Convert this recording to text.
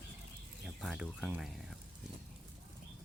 เดี๋ยวพาดูข้างในนะครับ